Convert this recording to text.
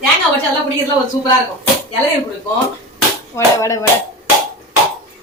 தேங்காய் வச்சு அதெல்லாம் குடிக்கிறதுலாம் ஒரு சூப்பரா இருக்கும். இளநீர் குடிப்போம். வடை வடை வடை.